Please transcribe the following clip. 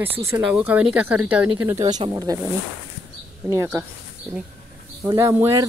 Me sucio la boca. Vení, cascarrita, vení que no te vaya a morder. Vení. Vení acá, vení. No la muerdas.